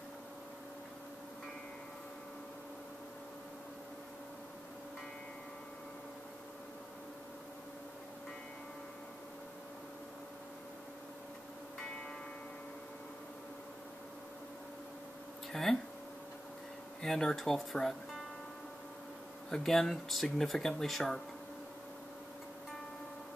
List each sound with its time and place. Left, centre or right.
15.5 s speech: centre
17.0 s speech: centre
19.5 s speech: centre